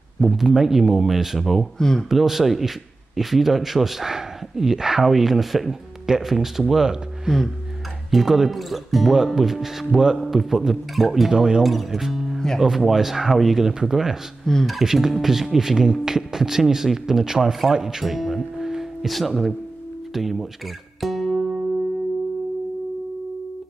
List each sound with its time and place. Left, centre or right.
0.2 s a man's voice: centre
1.8 s speech: centre
2.0 s a man's voice: centre
8.1 s a man's voice: centre
11.2 s speech: centre
11.6 s a man's voice: centre
14.4 s speech: centre
14.7 s a man's voice: centre
18.0 s tuning fork: centre
19.1 s speech: centre